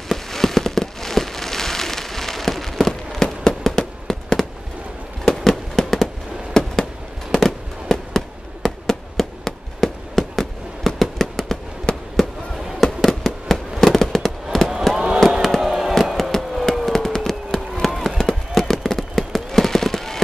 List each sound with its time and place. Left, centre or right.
0.1 s fireworks: centre
8.6 s a sound: centre
11.9 s fireworks: left
12.8 s fireworks: centre
15.6 s music: centre
15.9 s a sound: centre
18.5 s fireworks: centre